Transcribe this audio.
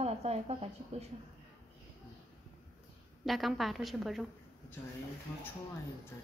Là tôi có cả chiếc bữa. Đã căng bà thôi chứ bữa rồi.